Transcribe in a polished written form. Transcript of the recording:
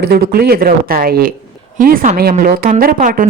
ఒడిదుడుకులు ఎదురవుతాయి. ఈ సమయంలో తొందరపాటు.